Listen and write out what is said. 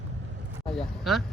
हा.